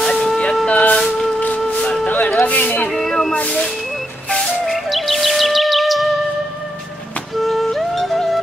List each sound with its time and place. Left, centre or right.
0.0 s a sound: centre
0.7 s a sound: left
1.0 s music: centre
2.0 s music: left
2.4 s a sound: left
2.9 s music: centre
3.3 s music: left
4.6 s music: centre
7.3 s music: centre